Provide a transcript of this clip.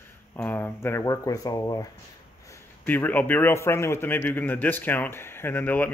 that I work with. I'll be real friendly with them, maybe give them the discount, and then they'll let me.